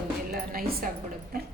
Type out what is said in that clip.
ಎಲ್ಲ ನೈಸ್ ಆಗಿಬಿಡುತ್ತೆ.